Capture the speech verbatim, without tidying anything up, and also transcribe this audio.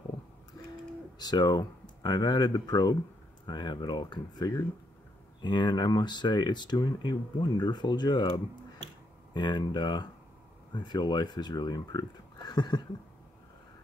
So I've added the probe, I have it all configured, and I must say it's doing a wonderful job, and uh, I feel life has really improved.